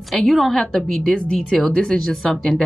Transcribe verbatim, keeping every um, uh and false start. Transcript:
And you don't have to be this detailed. This is just something that